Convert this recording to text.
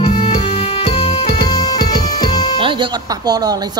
យើងអត់ប៉ះពាល់ដល់កន្លែង។